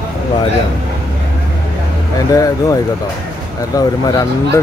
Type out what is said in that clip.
ഭാര്യയാണ്. അതിന്റെ ഇത് നോക്കിക്കോട്ടോ, അതിന്റെ ഒരുമ രണ്ട്.